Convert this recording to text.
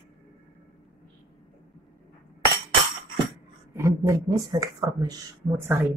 عندنا البنات هاد الفرماج موتزاريلا.